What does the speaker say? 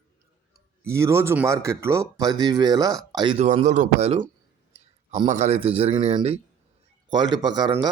ఈరోజు మార్కెట్లో 10,500 రూపాయలు అమ్మకాలు అయితే జరిగినాయండి. క్వాలిటీ ప్రకారంగా.